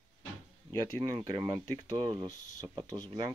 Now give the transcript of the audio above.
Ya tienen Cremantic todos los zapatos blancos.